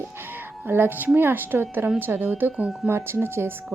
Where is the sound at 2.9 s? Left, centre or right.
Right.